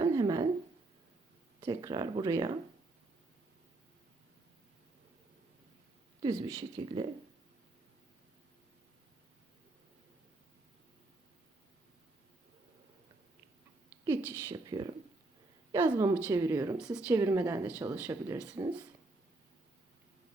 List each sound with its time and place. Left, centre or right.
0.0 s a sound: centre
1.6 s a woman's voice: centre
6.1 s a woman's voice: centre
14.0 s a woman's voice: centre